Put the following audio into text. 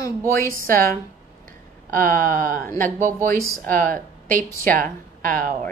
Voice, nagbo-voice tape siya or